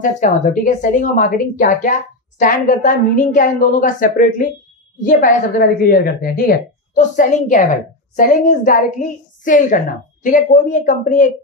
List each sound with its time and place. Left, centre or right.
0.0 s a woman's voice: left